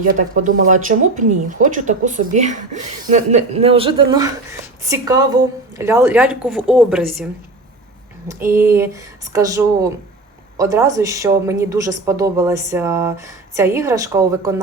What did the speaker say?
Я так подумала, а чому б ні? Хочу таку собі неожиданно цікаву ляльку в образі. І скажу одразу, що мені дуже сподобалася ця іграшка у виконанні.